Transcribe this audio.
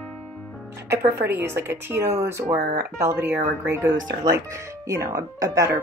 I prefer to use like a Tito's or Belvedere or Grey Goose or like, you know, a better